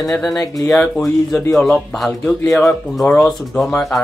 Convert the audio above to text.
যেনে তেনে ক্লিয়াৰ কৰি যদি অলপ ভালকৈও ক্লিয়াৰ হয়, 15-14 মাৰ্ক।